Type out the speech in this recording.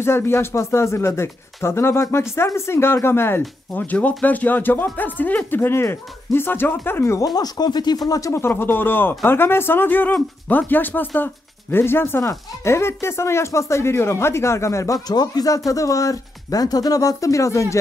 Güzel bir yaş pasta hazırladık. Tadına bakmak ister misin Gargamel? Aa, cevap ver ya, cevap ver, sinir etti beni. Nisa cevap vermiyor. Vallahi şu konfetiyi fırlatacağım o tarafa doğru. Gargamel sana diyorum. Bak yaş pasta. Vereceğim sana. Evet de sana yaş pastayı veriyorum. Hadi Gargamel, bak çok güzel tadı var. Ben tadına baktım biraz önce.